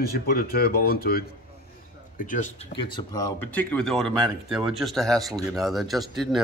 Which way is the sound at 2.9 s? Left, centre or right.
Centre.